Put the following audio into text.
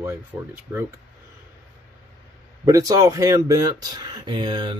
Away before it gets broke. But it's all hand bent, and